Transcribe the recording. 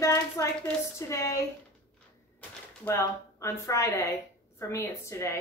Bags like this today. Well, on Friday, for me it's today.